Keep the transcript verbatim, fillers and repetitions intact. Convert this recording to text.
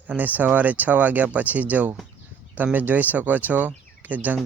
અને સવારે છ વાગ્યા પછી જવું. તમે જોઈ શકો છો કે જંગલ.